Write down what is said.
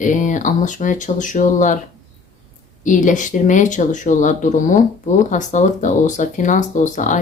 Anlaşmaya çalışıyorlar. İyileştirmeye çalışıyorlar durumu. Bu hastalık da olsa, finans da olsa,